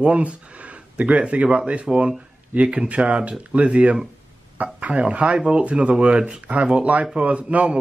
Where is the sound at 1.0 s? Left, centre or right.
Right.